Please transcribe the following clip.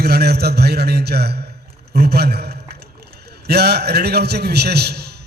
राणे अर्थात भाई राणे यांच्या रूपानं या रेडेगावचे एक विशेष.